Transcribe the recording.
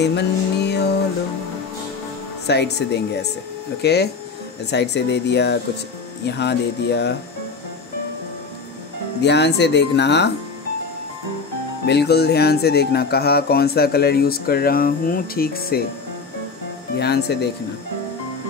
Lemon yellow side से देंगे ऐसे, ओके। साइड से दे दिया, कुछ यहाँ दे दिया। ध्यान से देखना, हाँ बिल्कुल ध्यान से देखना, कहाँ कौन सा कलर यूज़ कर रहा हूँ, ठीक से ध्यान से देखना।